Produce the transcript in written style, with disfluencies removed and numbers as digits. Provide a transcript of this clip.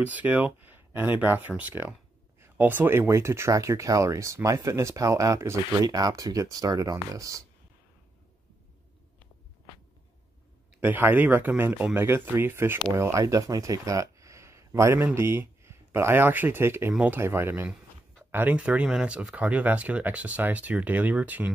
Scale and a bathroom scale. Also, a way to track your calories. MyFitnessPal app is a great app to get started on this. They highly recommend omega-3 fish oil. I definitely take that. Vitamin D, but I actually take a multivitamin. Adding 30 minutes of cardiovascular exercise to your daily routine.